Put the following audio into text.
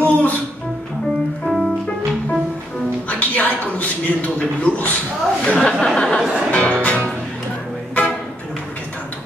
Blues. Aquí hay conocimiento de blues. Pero ¿por qué tanto?